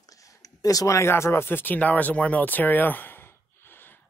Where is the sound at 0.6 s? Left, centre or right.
Left.